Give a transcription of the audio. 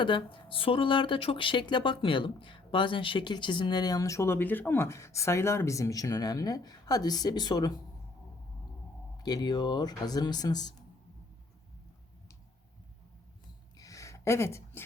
Arada sorularda çok şekle bakmayalım. Bazen şekil çizimleri yanlış olabilir ama sayılar bizim için önemli. Hadi size bir soru geliyor. Hazır mısınız? Evet.